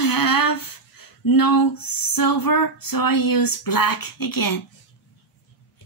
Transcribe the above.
Have no silver, so I use black again.